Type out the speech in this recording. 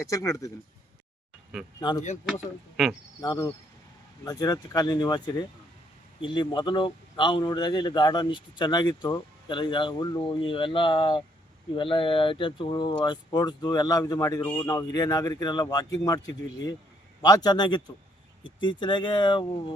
ಎಚ್ಚರಿಕೆ ನೀಡ್ತಿದ್ದೀನಿ. ನಾನು ನಜರತ್ ಕಾಲನಿ ನಿವಾಸಿ ರೀ. ಇಲ್ಲಿ ಮೊದಲು ನಾವು ನೋಡಿದಾಗ ಇಲ್ಲಿ ಗಾರ್ಡನ್ ಇಷ್ಟು ಚೆನ್ನಾಗಿತ್ತು. ಕೆಲ ಹುಲ್ಲು ಇವೆಲ್ಲ ಐಟಮ್ಸು, ಸ್ಪೋರ್ಟ್ಸ್ದು ಎಲ್ಲ ಇದು ಮಾಡಿದರು. ನಾವು ಹಿರಿಯ ನಾಗರಿಕರೆಲ್ಲ ವಾಕಿಂಗ್ ಮಾಡ್ತಿದ್ವಿ ಇಲ್ಲಿ. ಭಾಳ ಚೆನ್ನಾಗಿತ್ತು. ಇತ್ತೀಚೆಗೆ.